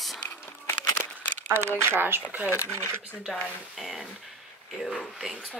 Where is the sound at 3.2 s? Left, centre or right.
Centre.